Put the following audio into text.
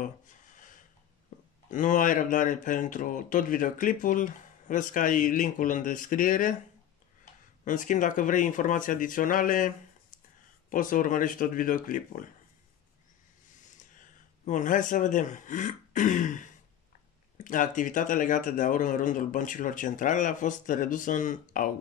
nu ai răbdare pentru tot videoclipul, vezi că ai linkul în descriere. În schimb, dacă vrei informații adiționale, poți să urmărești tot videoclipul. Bun, hai să vedem. Activitatea legată de aur în rândul băncilor centrale a fost redusă în august.